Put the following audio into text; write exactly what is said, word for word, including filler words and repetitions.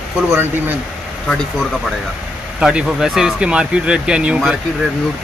Full warranty में thirty four का पड़ेगा। Thirty four. वैसे हाँ। इसके मार्केट रेट क्या है न्यू के? Market rate new.